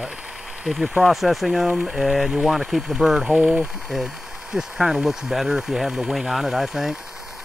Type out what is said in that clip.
If you're processing them and you want to keep the bird whole, it just kind of looks better if you have the wing on it, I think.